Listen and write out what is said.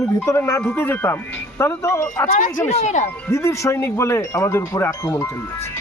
ভেতরে না ঢুকে যেতাম তাহলে তো আজকে এখানে দিদির সৈনিক বলে আমাদের উপরে আক্রমণ চালিয়েছে।